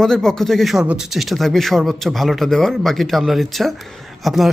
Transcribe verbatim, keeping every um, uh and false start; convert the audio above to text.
আমাদের পক্ষ থেকে সর্বোচ্চ চেষ্টা থাকবে সর্বোচ্চ ভালোটা দেওয়ার, বাকিটা আল্লাহর ইচ্ছা। আপনারা।